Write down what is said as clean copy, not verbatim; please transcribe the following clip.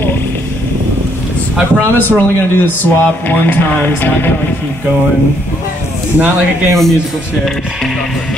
I promise we're only going to do this swap one time. It's not going to keep going. It's not like a game of musical chairs.